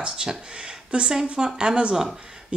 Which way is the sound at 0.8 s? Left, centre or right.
Right.